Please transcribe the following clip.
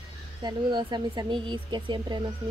Saludos a mis amiguis que siempre nos miran.